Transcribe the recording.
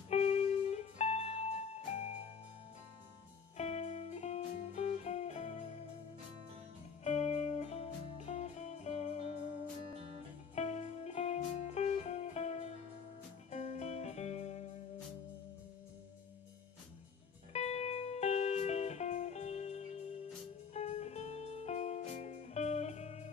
(no speech)